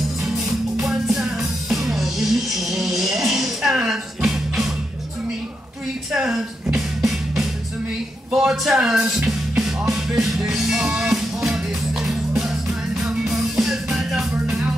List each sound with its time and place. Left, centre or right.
0.2 s music: centre
6.1 s music: centre